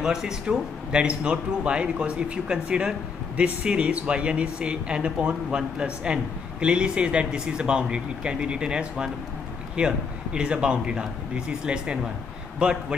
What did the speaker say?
Versus 2, that is not true. Why? Because if you consider this series yn is say n upon 1 plus n, clearly says that this is a bounded. It can be written as 1 here. It is a bounded r. This is less than 1. But what